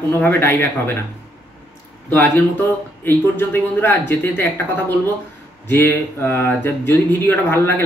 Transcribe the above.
কোনোভাবে ডাইব্যাক হবে না। তো আজকের মতো এই পর্যন্তই বন্ধুরা। আর যেতে যেতে একটা কথা বলবো যে যদি ভিডিওটা ভালো লাগে।